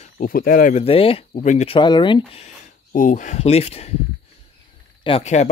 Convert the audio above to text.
We'll put that over there. We'll bring the trailer in. We'll lift our cab.